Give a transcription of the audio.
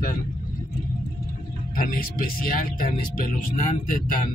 Tan especial, tan espeluznante, tan